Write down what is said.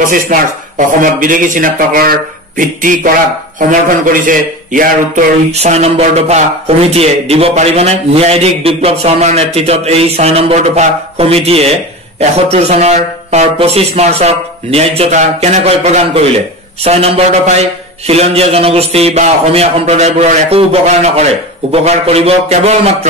25 মাৰ্চ অসমত বিদেশী চিনাক্তকৰণৰ ভিত্তি কৰাত সমৰ্থন কৰিছে? ইয়াৰ উত্তৰ 6 নম্বৰ দফা সমিতিয়ে দিব পাৰিবনে? ন্যায়াধীশ বিপ্লৱ শৰ্মাৰ নেতৃত্বত এই 6 নম্বৰ দফা সমিতিয়ে 71 চনৰ 25 মাৰ্চক ন্যায্যতা কেনেকৈ প্ৰদান কৰিলে? 6 নম্বৰ দফাই খিলঞ্জীয়া জনগোষ্ঠী বা অসমীয়া সম্প্ৰদায়বোৰৰ একো উপকাৰ নকৰে, উপকাৰ কৰিব কেৱল মাত্ৰ।